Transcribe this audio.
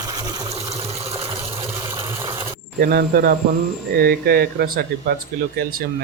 त्यानंतर आपण एका एकरासाठी 5 किलो कॅल्शियम.